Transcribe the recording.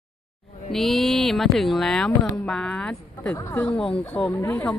นี่มาถึงแล้วเมืองบาสตึกครึ่งวงกลมที่เขา